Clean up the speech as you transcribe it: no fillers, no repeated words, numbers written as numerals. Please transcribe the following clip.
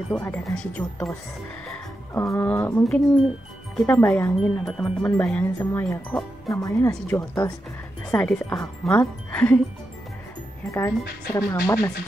Itu ada nasi jotos. Mungkin kita bayangin atau teman-teman bayangin semua ya, kok namanya nasi jotos, sadis amat ya kan, serem amat nasi.